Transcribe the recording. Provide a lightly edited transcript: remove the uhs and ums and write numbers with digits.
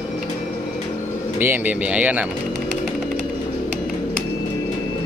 Bien, bien, bien, ahí ganamos.